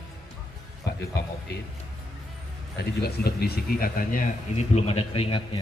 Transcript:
Pak Depa Mofid. Tadi juga sempat bisiki katanya ini belum ada keringatnya.